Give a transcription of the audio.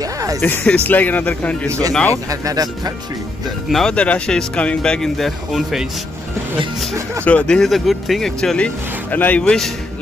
Yes. It's like another country. So now Like another country. Now the Russia is coming back in their own face. So this is a good thing actually, and I wish.